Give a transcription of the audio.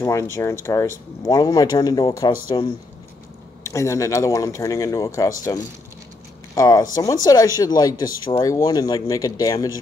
Insurance cars. One of them I turned into a custom, and then another one I'm turning into a custom. Someone said I should like destroy one and like make a damaged